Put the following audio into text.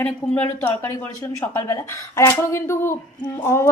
এখানে কুমড়ো আলুর তরকারি করেছিলাম সকালবেলা, আর এখনও কিন্তু।